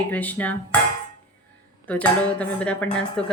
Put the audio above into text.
કૃષ્ણ. તો ચાલો, તમે બધા પણ નાસ્તો.